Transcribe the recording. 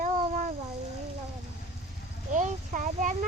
আমার ভালো লাগে না। এই সাজানো।